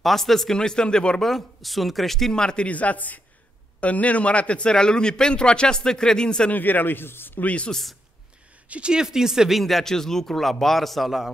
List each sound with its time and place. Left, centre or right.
0.0 s speech: centre
1.3 s speech: centre
6.5 s a man's voice: left
7.4 s speech: left
8.6 s speech: right
8.9 s speech: centre
9.6 s a man's voice: centre